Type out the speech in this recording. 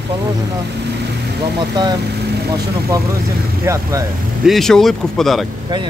Положено, замотаем, машину погрузим и отправим. И еще улыбку в подарок. Конечно.